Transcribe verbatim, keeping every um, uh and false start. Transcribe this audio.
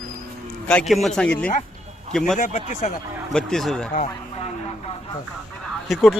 काय किंमत सांगितली? किंमत? बत्तीस हजार. बत्तीस हजार. ही कुठल्या?